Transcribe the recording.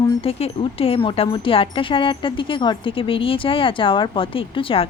ঘুম থেকে উঠে মোটামুটি 8টা 8:30টার দিকে ঘর থেকে বেরিয়ে যাই, আর যাওয়ার পথে একটু চা।